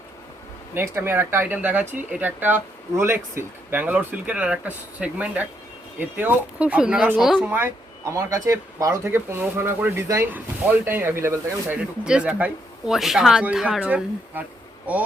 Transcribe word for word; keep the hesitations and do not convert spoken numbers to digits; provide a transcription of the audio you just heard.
Next আমি আর একটা item দেখাচ্ছি। এটা একটা রোলেক্স সিল্ক, ব্যাঙ্গালোর সিল্কের আর একটা সেগমেন্ট এক। এতেও খুব সুন্দর আপনারা গো। সবসময় আমার কাছে বারো থেকে পনেরোখানা করে design all time available থাকে। আমি শাড়িটা একটু খুলে Just দেখাই। এটা আঁচল যাচ্ছে, অসাধারণ। আর।